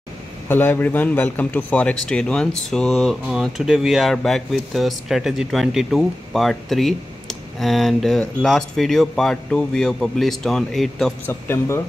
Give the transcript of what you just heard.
Hello everyone, welcome to Forex Trade One. So today we are back with strategy 22 part 3, and last video part 2 we have published on 8th of September.